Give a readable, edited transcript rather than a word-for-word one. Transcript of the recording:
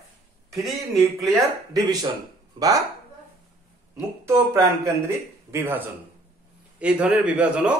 Free nuclear division বা মুক্ত প্রাণকেন্দ্রিক বিভাজন। এই ধরনের বিভাজনও।